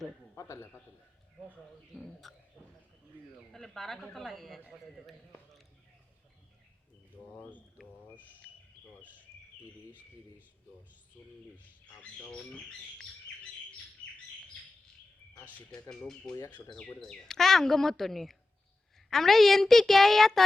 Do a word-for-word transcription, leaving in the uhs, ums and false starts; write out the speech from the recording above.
পাতালে পাতালে। তাহলে ভাড়া কত লাগে? দশ দশ দশ তিরিশ তিরিশ দশ চল্লিশ, আপ ডাউন আশি টাকা, নব্বই, একশো টাকা পড়ে যায়। হ্যাঁ, আঙ্গ মতনই আমরা এনতি কে এত।